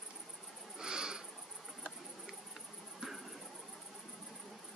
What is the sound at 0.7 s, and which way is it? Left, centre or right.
Owl, centre.